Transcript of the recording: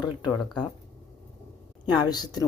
ഇട്ട് കൊടുക്കാം. ഇനി ആവശ്യത്തിന്.